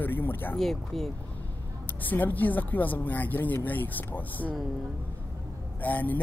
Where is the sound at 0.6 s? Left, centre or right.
Centre.